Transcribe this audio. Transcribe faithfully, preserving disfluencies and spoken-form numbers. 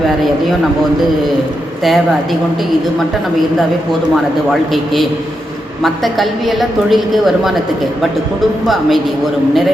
வேறு எதையும் நம்ம வந்து தேவை அதிகம்ட்டு இது மட்டும் நம்ம இருந்தாவே போதுமானது வாழ்க்கைக்கு. மற்ற கல்வியெல்லாம் தொழிலுக்கு, வருமானத்துக்கு. பட்டு குடும்ப அமைதி ஒரு நிறை.